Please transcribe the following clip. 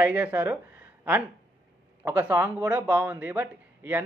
Try చేశారు. And ఒక song కూడా బాగుంది. బట్ ఇవన్నీ.